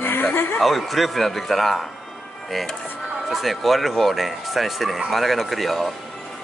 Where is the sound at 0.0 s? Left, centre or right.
Left.